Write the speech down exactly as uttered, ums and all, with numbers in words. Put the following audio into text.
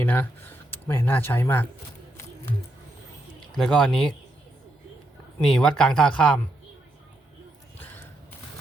นะ ไม่น่าใช้มาก แล้วก็อันนี้ นี่วัดกลางท่าข้าม